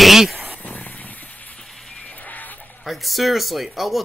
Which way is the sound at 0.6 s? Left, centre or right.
Left.